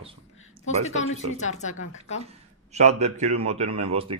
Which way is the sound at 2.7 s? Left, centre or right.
Centre.